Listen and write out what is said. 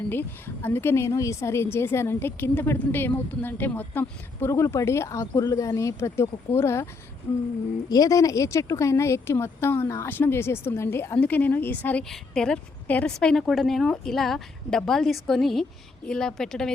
అందుకే నేను ఈసారి ఏం చేశానంటే, కింద పెడుతుంటే ఏమవుతుందంటే మొత్తం పురుగులు పడి ఆకుకూరలు కానీ ప్రతి ఒక్క కూర ఏదైనా ఏ చెట్టుకైనా ఎక్కి మొత్తం నాశనం చేసేస్తుందండి. అందుకే నేను ఈసారి టెర్రస్ పైన కూడా నేను ఇలా డబ్బాలు తీసుకొని ఇలా పెట్టడం.